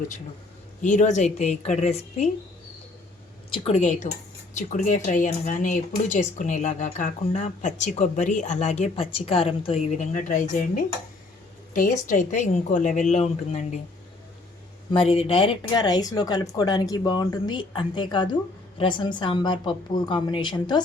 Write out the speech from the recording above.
రుచులు. ఈరోజైతే ఇక్కడ రెసిపీ చిక్కుడుగాయతో. చిక్కుడుగాయ ఫ్రై అనగానే ఎప్పుడూ చేసుకునేలాగా కాకుండా పచ్చి కొబ్బరి అలాగే పచ్చి కారంతో ఈ విధంగా ట్రై చేయండి. టేస్ట్ అయితే ఇంకో లెవెల్లో ఉంటుందండి. మరి ఇది డైరెక్ట్గా రైస్లో కలుపుకోవడానికి బాగుంటుంది. అంతేకాదు రసం, సాంబార్, పప్పు కాంబినేషన్తో.